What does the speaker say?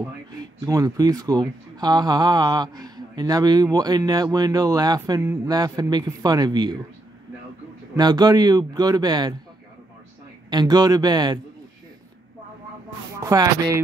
You're going to preschool. Ha ha ha. And I'll be in that window laughing, laughing, making fun of you. Now go to bed. And go to bed. Cry baby.